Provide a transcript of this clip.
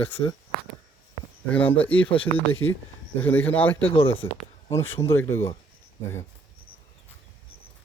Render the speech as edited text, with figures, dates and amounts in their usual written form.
রাখছে। দেখেন আমরা এই পাশে দিয়ে দেখি, দেখেন এখানে আরেকটা ঘর আছে, অনেক সুন্দর একটা ঘর দেখেন।